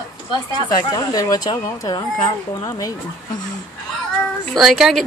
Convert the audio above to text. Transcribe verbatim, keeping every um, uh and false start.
She's like, y'all can do what y'all want to. I'm comfortable and I'm eating. It's like I get.